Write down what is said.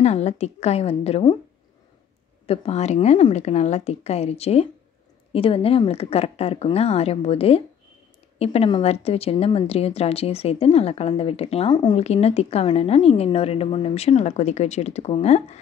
நல்லா திக்காய் வந்துடும். இப்போ பாருங்கள், நம்மளுக்கு நல்லா திக்காயிருச்சு. இது வந்து நம்மளுக்கு கரெக்டாக இருக்குங்க ஆறும்போது. இப்போ நம்ம வறுத்து வச்சுருந்த முந்திரியும் திராட்சையும் சேர்த்து நல்லா கலந்து விட்டுக்கலாம். உங்களுக்கு இன்னும் திக்காக வேணும்னா நீங்கள் இன்னும் 2-3 நிமிஷம் நல்லா கொதிக்க வச்சு எடுத்துக்கோங்க.